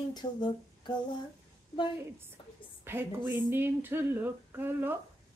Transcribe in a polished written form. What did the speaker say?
To look a lot like Christmas. Peg, we need to look a lot.